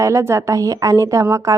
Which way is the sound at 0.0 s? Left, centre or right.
Right.